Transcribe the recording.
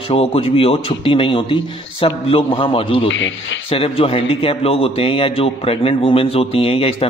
हो, कुछ भी हो, छुट्टी नहीं होती, सब लोग वहाँ मौजूद होते हैं। सिर्फ जो हैंडीकैप लोग होते हैं या जो प्रेग्नेंट वुमेन्स होती हैं या इस तरह।